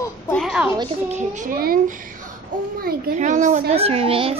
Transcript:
Wow, look at the kitchen. Oh my goodness. I don't know what this room is.